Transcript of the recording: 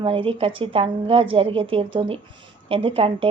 అనేది ఖచ్చితంగా జరిగే తీరుతుంది. ఎందుకంటే.